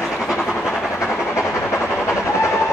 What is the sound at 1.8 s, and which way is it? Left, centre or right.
Train, left.